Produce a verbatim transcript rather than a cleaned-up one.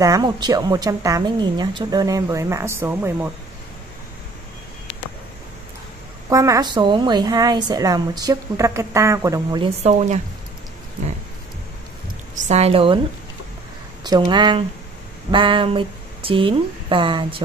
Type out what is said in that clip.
Giá một triệu một trăm tám mươi nghìn nhá. Chốt đơn em với mã số mười một. Qua mã số mười hai sẽ là một chiếc Raketa của đồng hồ Liên Xô nha. Đấy. Size lớn, chiều ngang ba mươi chín và chiều